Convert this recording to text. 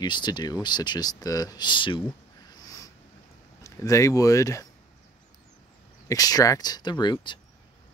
Used to do, such as the Sioux, they would extract the root.